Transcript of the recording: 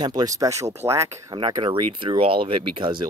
Templar special plaque. I'm not going to read through all of it because